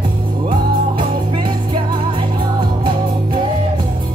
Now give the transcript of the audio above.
All hope is gone. All hope is.